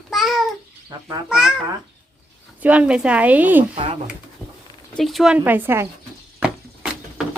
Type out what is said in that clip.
ป้าป้าป้าป้า ชวนไปใส่ ป้าบ่ จิกชวนไปใส่